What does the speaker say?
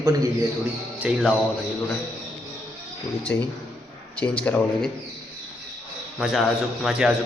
पण गेली आहे थोडी, चैन लावावं लागेल बघा, थोडी चैन चेंज करावं लागेल. माझे आजोबा.